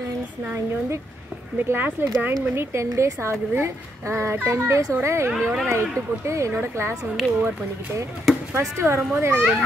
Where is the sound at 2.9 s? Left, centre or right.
Right.